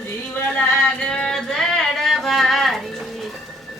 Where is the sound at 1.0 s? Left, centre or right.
Centre.